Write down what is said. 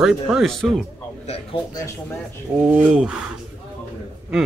Great price too. That Colt National Match. Oh.